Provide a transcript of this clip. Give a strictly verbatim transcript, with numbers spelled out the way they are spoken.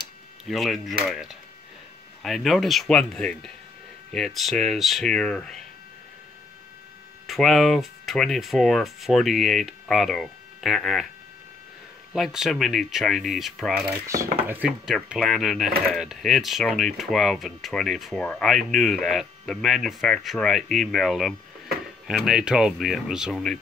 You'll enjoy it. I noticed one thing. It says here twelve, twenty-four, forty-eight auto. Uh-uh. Like so many Chinese products, I think they're planning ahead. It's only twelve and twenty-four. I knew that. The manufacturer, I emailed them, and they told me it was only